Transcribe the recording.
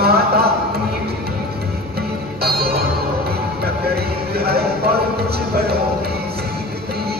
माता मीठी मीठी तकरीर है और कुछ बड़ों की सीख।